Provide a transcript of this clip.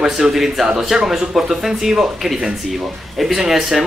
Può essere utilizzato sia come supporto offensivo che difensivo e bisogna essere